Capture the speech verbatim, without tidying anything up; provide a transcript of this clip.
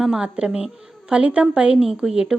మాత్రమే. ఫలితంపై నీకు ఎటు.